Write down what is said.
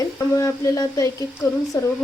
त्यामुळे आपल्याला आता एक एक करून सर्व.